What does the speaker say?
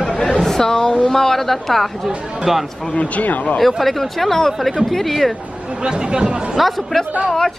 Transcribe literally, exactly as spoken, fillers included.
São uma hora da tarde. Dona, você falou que não tinha? Eu falei que não tinha não, eu falei que eu queria. Nossa, o preço tá ótimo.